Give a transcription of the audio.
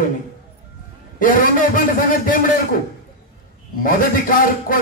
ఏ రెండో పంట సంగతి దేవుడేరుకు. మొదటి కారు.